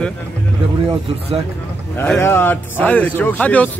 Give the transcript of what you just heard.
Bir de buraya otursak. Ya artık sen de çok Hadi otur.